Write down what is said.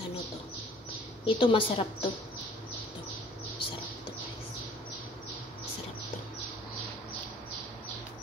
Ano to? Ito masarap to. Ito, masarap to guys. Masarap to.